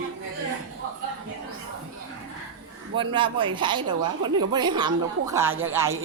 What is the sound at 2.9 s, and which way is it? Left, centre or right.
A woman's voice, centre.